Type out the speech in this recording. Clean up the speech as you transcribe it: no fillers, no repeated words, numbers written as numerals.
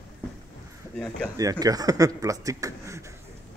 Et un K. Et un K plastique.